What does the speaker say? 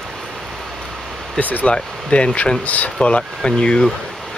This is like the entrance for like when you